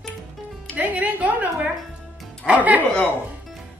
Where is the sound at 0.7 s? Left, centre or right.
Right.